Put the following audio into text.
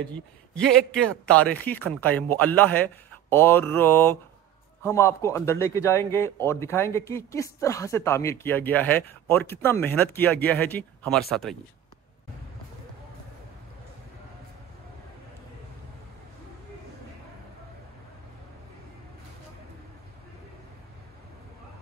जी। ये एक तारीख़ी खानकाह मुअल्ला है और हम आपको अंदर लेके जाएंगे और दिखाएंगे कि किस तरह से तामीर किया गया है और कितना मेहनत किया गया है जी। हमारे साथ रहिए।